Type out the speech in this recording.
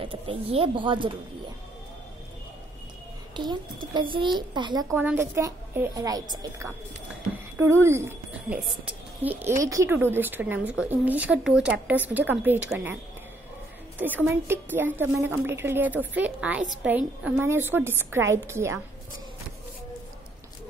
सकते हैं, ये बहुत ज़रूरी है, ठीक है। तो बेसिकली पहला कॉलम देखते हैं राइट साइड का, to do list. ये एक ही to do list करना है मुझको, इंग्लिश का 2 चैप्टर्स मुझे कंप्लीट करना है। तो इसको मैंने टिक किया, जब मैंने कंप्लीट कर लिया तो फिर I spend, मैंने उसको डिस्क्राइब किया।